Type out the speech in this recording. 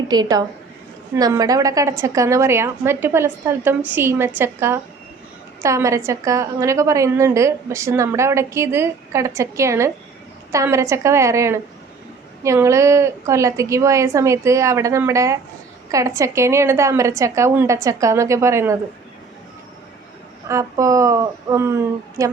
കിട്ടിട്ടോ. നമ്മുടെ അവിടെ കടച്ചക്ക എന്ന് പറയാം. മറ്റു പല സ്ഥലത്തും ശീമച്ചക്ക, താമരച്ചക്ക അങ്ങനെയൊക്കെ പറയുന്നുണ്ട്. പക്ഷെ നമ്മുടെ അവിടേക്ക് ഇത് കടച്ചക്കയാണ്, താമരച്ചക്ക വേറെയാണ്. ഞങ്ങൾ കൊല്ലത്തേക്ക് പോയ സമയത്ത് അവിടെ നമ്മുടെ കടച്ചക്കേനെയാണ് താമരച്ചക്ക, ഉണ്ടച്ചക്ക എന്നൊക്കെ പറയുന്നത്. അപ്പോൾ ഞാൻ.